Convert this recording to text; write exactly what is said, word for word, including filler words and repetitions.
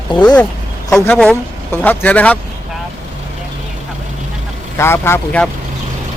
โอ้โหขอบคุณครับผมขอบคุณครับเชิญนะครับ ครับ ครับครับผมครับ